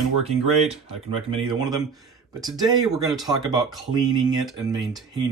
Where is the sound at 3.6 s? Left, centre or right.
Centre.